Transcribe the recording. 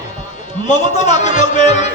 মমতা মাকে বলবেন।